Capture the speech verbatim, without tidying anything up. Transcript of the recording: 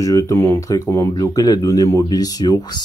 Je vais te montrer comment bloquer les données mobiles sur.